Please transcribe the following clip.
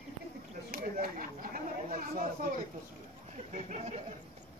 والله.